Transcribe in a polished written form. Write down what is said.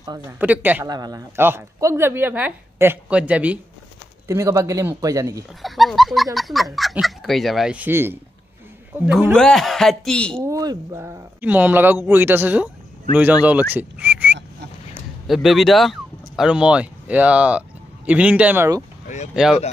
পুতুককে। ক'ত যাবি ভাই? ক'ত যাবি? তুমি ক'ৰবাত গ'লে মোক কৈ যা নেকি? কৈ যামচোন আৰু। কৈ যাবা সি গুৱাহাটী। ঐ বা। কি মৰম লগা কুকুৰকেইটা চাইছো, লৈ যাওঁ যাওঁ লাগছে। বেবীদা আৰু মই এয়া ইভিনিং টাইম আৰু এয়া।